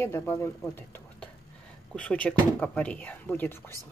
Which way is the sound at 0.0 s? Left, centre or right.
Centre.